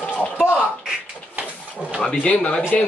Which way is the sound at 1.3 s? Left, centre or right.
Right.